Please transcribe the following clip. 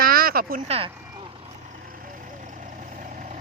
จ้าขอบคุณค่ะ